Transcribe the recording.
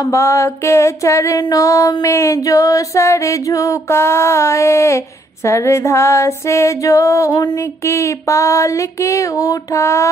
बाबा के चरणों में जो सर झुकाए, श्रद्धा से जो उनकी पालकी उठाए।